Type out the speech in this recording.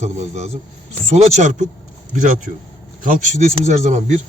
Tanımanız lazım. Sola çarpıp 1'e atıyorum. Kalkış vitesimiz her zaman 1.